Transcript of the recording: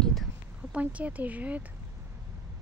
Опаньки, отъезжает.